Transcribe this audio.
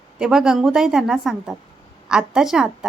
तेव्हा गंगूताई त्यांना सांगतात, आत्ताच्या आत्ता.